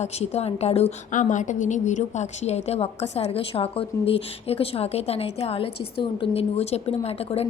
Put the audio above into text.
విరూపాక్షితో అంటాడు. ఆ మాట విని విరూపాక్షి అయితే ఒక్కసారిగా షాక్ అవుతుంది. ఇక షాక్ అయితే తనైతే ఆలోచిస్తూ ఉంటుంది. నువ్వు చెప్పిన మాట కూడా.